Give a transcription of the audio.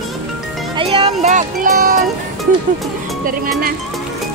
Ayo Mbak pulang. Dari mana?